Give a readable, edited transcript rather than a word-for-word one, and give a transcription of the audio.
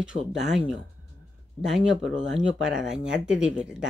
Hecho daño, daño, pero daño para dañarte de verdad.